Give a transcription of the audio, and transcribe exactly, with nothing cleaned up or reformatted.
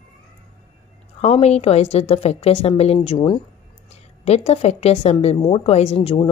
How many toys did the factory assemble in June? Did the factory assemble more toys in June?